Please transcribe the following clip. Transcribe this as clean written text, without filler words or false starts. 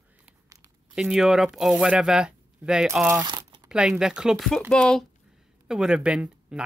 in Europe or wherever they are playing their club football, it would have been